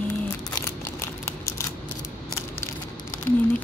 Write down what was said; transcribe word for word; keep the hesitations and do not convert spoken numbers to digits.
นี่